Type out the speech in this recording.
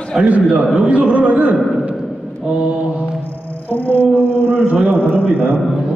알겠습니다. 여기서 그러면은 선물을 저희가 가져온 게 있나요?